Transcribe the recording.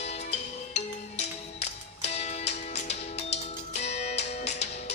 (no speech)